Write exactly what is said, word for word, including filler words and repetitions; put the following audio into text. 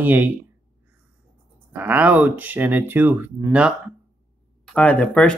Eight. Ouch, and a two. No. All right, the first.